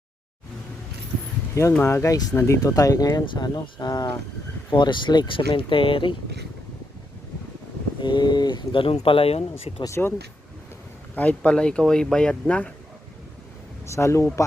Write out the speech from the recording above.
Yun mga guys, nandito tayo ngayon sa Forest Lake Cemetery. Eh, ganun pala yon ang sitwasyon. Kahit pala ikaw ay bayad na sa lupa.